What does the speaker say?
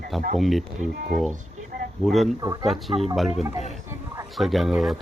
단풍잎 붉고 물은 옷같이 맑은데 석양의.